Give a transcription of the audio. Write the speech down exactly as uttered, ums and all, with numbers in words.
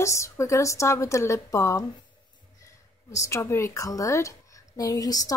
We're gonna start with the lip balm, strawberry colored. Then you start.